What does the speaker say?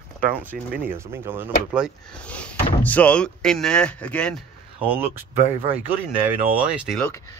Bouncing Mini or something on the number plate. So, in there, again, all looks very, very good in there, in all honesty, look.